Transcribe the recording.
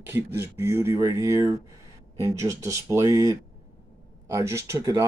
Keep this beauty right here and just display it. I just took it out.